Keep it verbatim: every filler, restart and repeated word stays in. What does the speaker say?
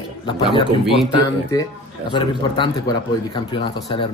La partita più importante, la partita più importante è quella poi di campionato a Salerno.